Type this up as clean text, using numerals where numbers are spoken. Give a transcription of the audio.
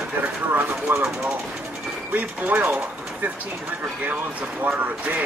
That occur on the boiler wall. We boil 1,500 gallons of water a day.